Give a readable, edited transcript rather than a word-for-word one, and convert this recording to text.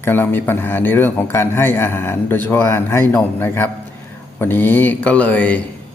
กำลังมีปัญหาในเรื่องของการให้อาหาร โดยเฉพาะการให้นมนะครับ วันนี้ก็เลย